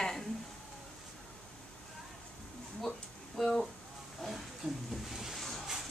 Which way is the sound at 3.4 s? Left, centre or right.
Centre.